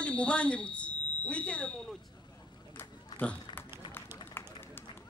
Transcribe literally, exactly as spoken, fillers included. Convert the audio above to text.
Mu banyibutse mwitere mu ntoki.